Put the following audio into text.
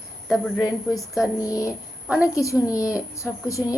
তারপর ড্রেন পরিষ্কার নিয়ে, অনেক কিছু নিয়ে, সব কিছু নিয়ে।